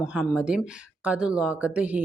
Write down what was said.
മുഹമ്മദിൻ ഖദ് ളാഖത്ത്.